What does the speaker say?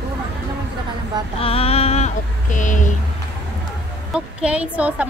Naman kinakain ng bata. Ah, okay. Okay, so sa